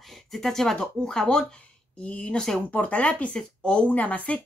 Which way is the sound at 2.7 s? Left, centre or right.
Left.